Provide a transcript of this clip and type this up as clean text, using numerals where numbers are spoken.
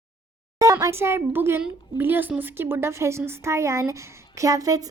Arkadaşlar, bugün biliyorsunuz ki burada Fashion Star, yani kıyafet.